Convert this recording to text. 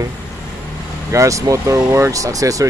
Gars Motor Works Accessory.